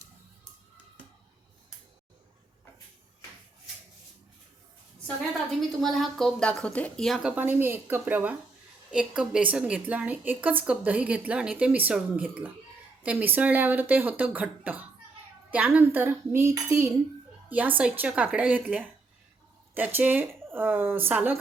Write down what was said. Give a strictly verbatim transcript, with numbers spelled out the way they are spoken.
सगळ्यात आधी मी तुम्हाला हा कप दाखवते. या कपाने मी एक कप रवा, एक कप बेसन घेतलं आणि एकच कप दही घेतलं आणि ते मिसळून घेतलं. ते मिसळल्यावर ते होतं घट्ट. त्यानंतर मी तीन या साईजच्या काकड्या घेतल्या, त्याचे सालं.